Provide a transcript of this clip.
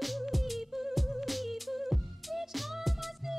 Each time I see.